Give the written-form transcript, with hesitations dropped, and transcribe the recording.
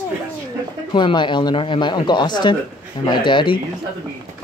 Who am I, Eleanor? Am I Uncle Austin? Am I Daddy?